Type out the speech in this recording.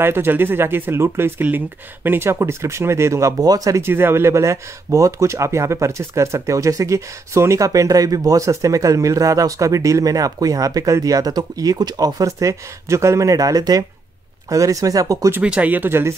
है तो जल्दी से जाके इसे लूट लो। इसकी लिंक मैं नीचे आपको डिस्क्रिप्शन में दे दूंगा। बहुत सारी चीज़ें अवेलेबल है, बहुत कुछ आप यहाँ पे परचेस कर सकते हो। जैसे कि सोनी का पेन ड्राइव भी बहुत सस्ते में कल मिल रहा था, उसका भी डील मैंने आपको यहाँ पे कल दिया था। तो ये कुछ ऑफर्स थे जो कल मैंने डाले थे। अगर इसमें से आपको कुछ भी चाहिए तो जल्दी से।